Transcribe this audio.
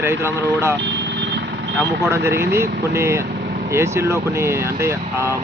రైతులందరూ కూడా అమ్ముకోవడం జరిగింది. కొన్ని ఏసీల్లో కొన్ని అంటే.